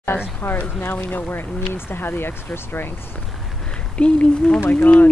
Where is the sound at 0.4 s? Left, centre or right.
Left.